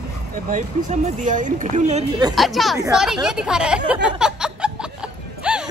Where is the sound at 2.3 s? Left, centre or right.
Centre.